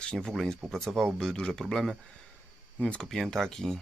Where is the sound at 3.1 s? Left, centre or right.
Centre.